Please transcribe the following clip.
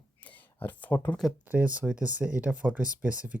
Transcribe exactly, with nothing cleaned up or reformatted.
আর ফটোর ক্ষেত্রে হইতেছে এটা ফটো স্পেসিফিক।